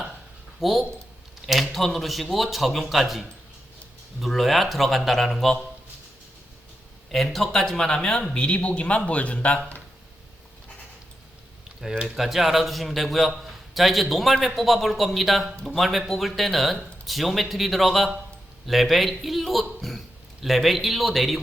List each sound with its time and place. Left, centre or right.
0.6 s a man's voice: centre
7.1 s speech: centre; by 9.8 s left
12.0 s a man's voice: centre